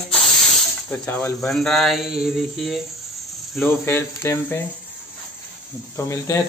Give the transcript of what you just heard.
तो चावल बन रहा है, ये देखिए लो फ्लेम पे। तो मिलते हैं।